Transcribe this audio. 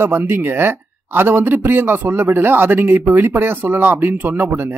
வந்தீங்க, அதை வந்துட்டு பிரியங்கா சொல்ல விடல, அதை நீங்க இப்ப வெளிப்படையா சொல்லலாம் அப்படின்னு சொன்ன உடனே.